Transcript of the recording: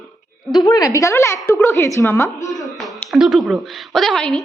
দুপুরে না, বিকালবেলা এক টুকরো খেয়েছি মাম্মা, দু টুকরো, ওদের হয়নি।